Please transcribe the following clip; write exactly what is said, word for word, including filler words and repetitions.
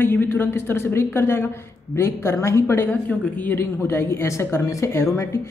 ये भी तुरंत इस तरह से ब्रेक कर जाएगा। ब्रेक करना ही पड़ेगा, क्यों? क्योंकि ये रिंग हो जाएगी ऐसा करने से एरोमेटिक।